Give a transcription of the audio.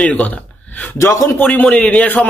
কথা। যখন পরীমনির নিয়ে।